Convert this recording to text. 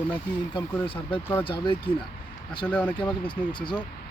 নাকি ইনকাম করে সার্ভাইভ করা যাবে কি না, আসলে অনেকে আমাকে প্রশ্ন করছে। সো